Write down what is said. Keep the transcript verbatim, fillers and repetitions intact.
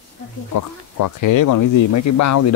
Quả, quả khế còn cái gì mấy cái bao gì.